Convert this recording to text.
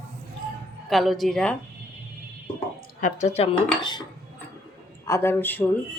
কালো জিরা হাফ চা চামচ, আদা রসুন।